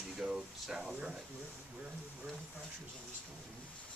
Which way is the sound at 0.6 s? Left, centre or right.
Centre.